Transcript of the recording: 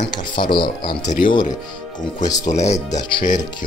Anche al faro anteriore con questo LED a cerchio.